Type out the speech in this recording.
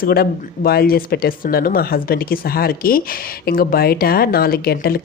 కూడా బాయిల్ చేసి పెట్టేస్తున్నాను మా హస్బెండ్కి, సహార్కి. ఇంకా బయట 4 గంటలు.